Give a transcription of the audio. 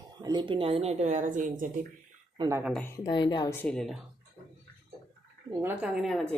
അല്ലെങ്കിൽ പിന്നെ അതിനായിട്ട് വേറെ ചീനച്ചട്ടി ഉണ്ടാക്കണ്ടേ? ഇതതിന്റെ ആവശ്യമില്ലല്ലോ. നിങ്ങളൊക്കെ അങ്ങനെയാണോ?